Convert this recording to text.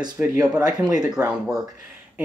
This video, but I can lay the groundwork.